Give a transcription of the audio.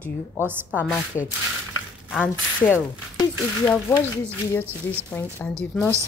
Do or supermarket and sell. Please, if you have watched this video to this point and you've not